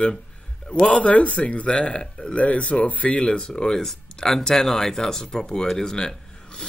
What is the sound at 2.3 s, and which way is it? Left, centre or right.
Speech, left.